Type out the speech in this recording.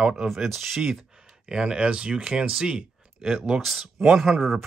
Out of its sheath. And as you can see, it looks 100%